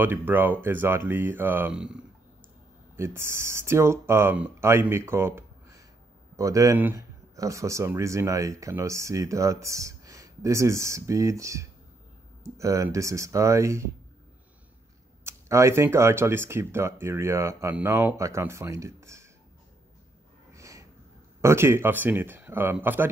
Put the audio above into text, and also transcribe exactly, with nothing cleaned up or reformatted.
The brow exactly. Um, it's still um, eye makeup, but then uh, for some reason I cannot see that. This is bead and this is eye. I think I actually skipped that area and now I can't find it. Okay, I've seen it. Um, after